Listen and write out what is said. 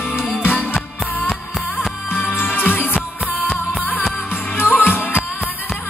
จะกลับบ้านนา ช่วยส่งข่าวมาล่วงหน้านะ